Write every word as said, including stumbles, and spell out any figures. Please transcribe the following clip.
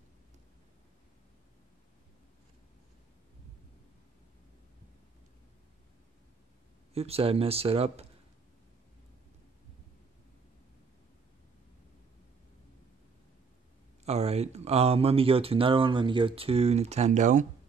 Oops, I messed it up. Alright, um, let me go to another one. Let me go to Nintendo.